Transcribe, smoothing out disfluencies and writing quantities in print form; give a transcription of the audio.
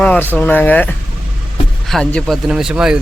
வர சொன்னாங்க. 5-10 நிமிஷமாக.